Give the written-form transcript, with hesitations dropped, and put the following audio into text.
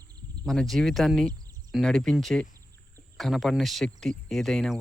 మన జీవితాన్ని నడిపించే కనపడని శక్తి ఏదైనా.